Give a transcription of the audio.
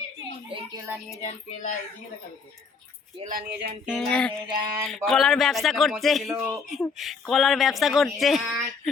এই কেলা নিয়ে যান, কেলা, এদিকে দেখাবে তো। কেলা নিয়ে যান, কেলা নিয়ে যান। কলার ব্যবসা করছে, কলার ব্যবসা করছে।